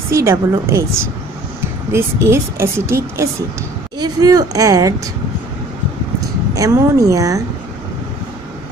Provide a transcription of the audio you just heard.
COOH. This is acetic acid. If you add ammonia